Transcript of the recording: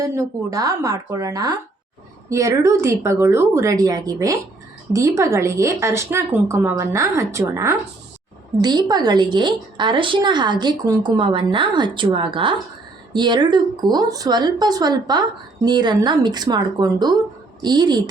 ಅದನ್ನು ಕೂಡ ಮಾಡ್ಕೊಳ್ಳೋಣ. ಎರಡು ದೀಪಗಳು ರೆಡಿಯಾಗಿವೆ. ದೀಪಗಳಿಗೆ ಅರಿಶಿನ ಕುಂಕುಮವನ್ನು ಹಚ್ಚೋಣ. ದೀಪಗಳಿಗೆ ಅರಶಿನ ಹಾಗೆ ಕುಂಕುಮವನ್ನು ಹಚ್ಚುವಾಗ ಎರಡಕ್ಕೂ ಸ್ವಲ್ಪ ಸ್ವಲ್ಪ ನೀರನ್ನು ಮಿಕ್ಸ್ ಮಾಡಿಕೊಂಡು ಈ ರೀತಿ.